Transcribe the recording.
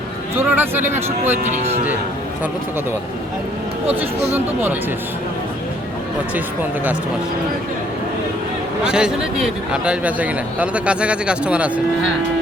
জোড়াটা চাইলাম 135। জি, সর্বোচ্চ কত বলে? 25 পর্যন্ত বলে। 25 পর্যন্ত কাস্টমার। সেই দিয়ে দিব। 28 বেচা কিনা, তাহলে তো কাছাকাছি কাস্টমার আছে। হ্যাঁ।